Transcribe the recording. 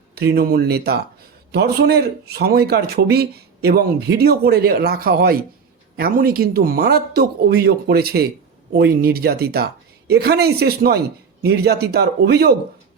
তৃণমূল নেতা। ধর্ষণের সময়কার ছবি এবং ভিডিও করে রাখা হয়, এমনই কিন্তু মারাত্মক অভিযোগ করেছে ওই নির্যাতিতা। এখানেই শেষ নয়, নির্যাতিতার অভিযোগ,